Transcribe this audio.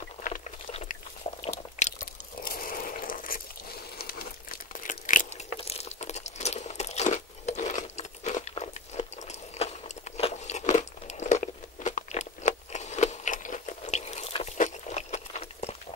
(no speech)